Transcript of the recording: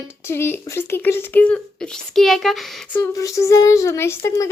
Czyli wszystkie koszyczki, wszystkie jajka są po prostu zalężone. Ja się tak mega